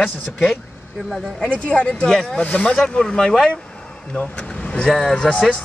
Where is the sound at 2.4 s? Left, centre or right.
Left.